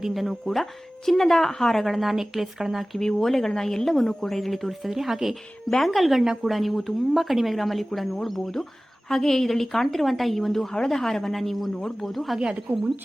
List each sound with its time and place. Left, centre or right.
0.1 s speech: centre
3.0 s a woman's voice: centre
12.4 s speech: right